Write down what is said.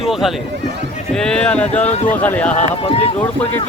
જુઓ ખાલી, એ આ નજારો જુઓ ખાલી. હા હા, પબ્લિક રોડ પર કેટલી.